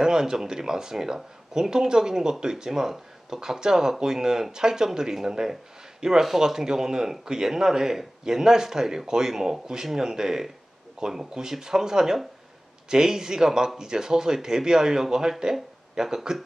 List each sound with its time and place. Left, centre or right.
0.0 s speech: centre